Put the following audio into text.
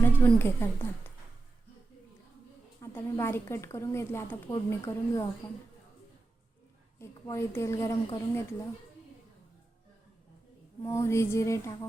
बुनके करतात. आता मी बारीक कट करून घेतले. आता फोडणी करून घेऊ आपण. एक पळी तेल गरम करून घेतलं. मोहरी जिरे टाकून.